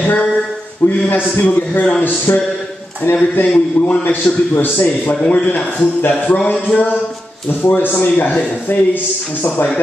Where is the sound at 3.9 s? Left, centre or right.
Left.